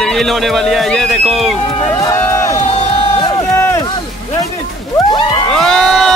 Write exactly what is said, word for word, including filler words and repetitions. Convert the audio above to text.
Reveal होने वाली है, ये देखो।